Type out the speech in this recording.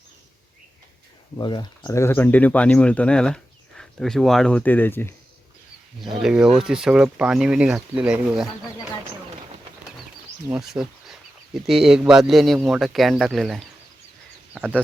बघा आता कसं कंटिन्यू पाणी मिळतं ना याला, तर कशी वाढ होते त्याची. झाले व्यवस्थित सगळं पाणी बिणी घातलेलं आहे बघा मस्त. किती एक बादली आणि एक मोठा कॅन टाकलेला आहे आता.